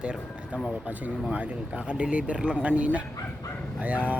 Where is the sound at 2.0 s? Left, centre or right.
Right.